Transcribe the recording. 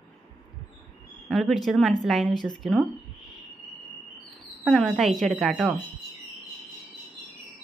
നമ്മൾ പിടിച്ചത് മനസ്സിലായെന്ന് വിശ്വസിക്കുന്നു. അപ്പോൾ നമ്മൾ തയ്ച്ചെടുക്കാം കേട്ടോ.